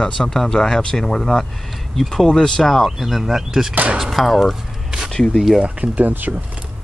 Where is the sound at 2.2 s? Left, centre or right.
Centre.